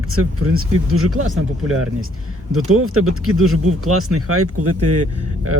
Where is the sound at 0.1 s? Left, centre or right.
Right.